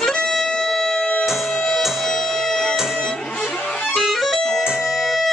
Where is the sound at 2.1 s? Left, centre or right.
Centre.